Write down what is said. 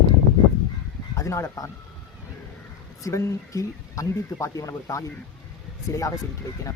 அதனால தான் சிவனுக்கு அன்பிற்கு பாக்கியமான ஒரு தாயை சிலையாக செதுக்கி வைத்தேன்.